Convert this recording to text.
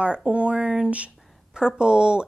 Orange, purple,